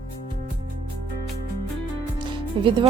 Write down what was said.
Відвар.